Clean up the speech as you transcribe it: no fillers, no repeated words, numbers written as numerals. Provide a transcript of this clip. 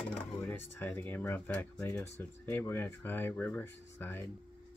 You know who it is, Ty the Gamer. I'm back later. So today we're gonna try Riverside.